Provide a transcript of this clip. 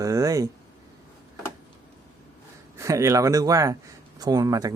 เอ้ย เราก็นึกว่าโทนมาจาก